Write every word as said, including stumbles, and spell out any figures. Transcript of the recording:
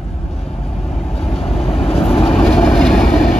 (no speech)